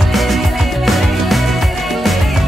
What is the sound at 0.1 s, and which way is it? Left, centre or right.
Music, centre.